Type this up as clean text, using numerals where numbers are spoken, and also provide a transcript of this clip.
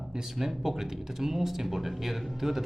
নিঃসরণের প্রকৃতি, এটা হচ্ছে মোস্ট ইম্পর্টেন্ট।